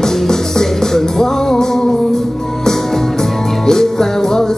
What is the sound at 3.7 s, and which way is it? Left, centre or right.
Music, centre.